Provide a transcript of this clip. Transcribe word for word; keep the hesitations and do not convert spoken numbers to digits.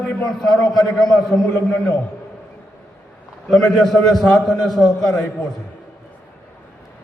પણ સારો કાર્યક્રમ આ સમૂહ લગ્નનો તમે જે સૌએ સાથ અને સહકાર આપ્યો છે.